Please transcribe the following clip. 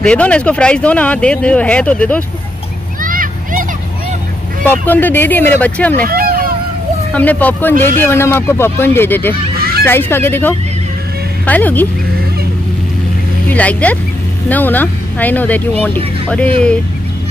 दे दो ना इसको, फ्राइज दो ना। हाँ दे दो, है तो दे दो इसको। पॉपकॉर्न तो दे दिए मेरे बच्चे, हमने पॉपकॉर्न दे दिए, वरना हम आपको पॉपकॉर्न दे देते। फ्राइज खा के दिखाओ, खा लोगी? You like that? No ना, I know that you want it. अरे।